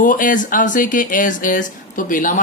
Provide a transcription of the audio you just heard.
As આવશે કે as as? તો પેલામાં.